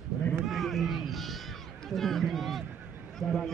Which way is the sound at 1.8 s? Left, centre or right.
Centre.